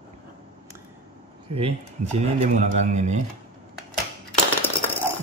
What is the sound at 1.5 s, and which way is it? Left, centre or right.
Speech, right.